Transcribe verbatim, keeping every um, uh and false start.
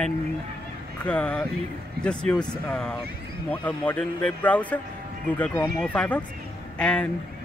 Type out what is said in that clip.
And uh, just use uh, mo- a modern web browser, Google Chrome or Firefox, and.